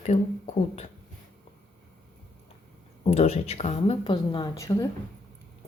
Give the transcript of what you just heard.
Кут дужечками позначили.